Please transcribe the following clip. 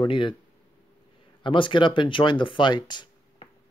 Are needed. I must get up and join the fight.